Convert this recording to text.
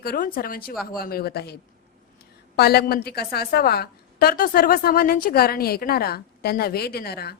करून सर्वांची वाहवा मिळवत आहेत. पालकमंत्री कसा असावा तर तो सर्वसामान्यांची गाराणी ऐकणारा, त्यांना वेळ देणारा.